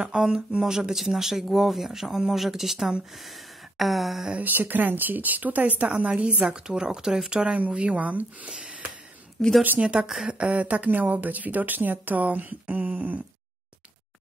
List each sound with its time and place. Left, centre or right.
0.1 s speech: centre
3.7 s a sound: centre
4.4 s speech: right
6.4 s speech: centre
7.6 s a woman's voice: right
8.5 s speech: right
9.4 s a woman's voice: centre
9.8 s speech: right
10.5 s speech: right